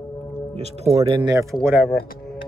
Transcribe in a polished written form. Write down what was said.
Just pour it in there for whatever.